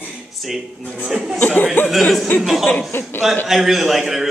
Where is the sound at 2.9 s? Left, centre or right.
Left.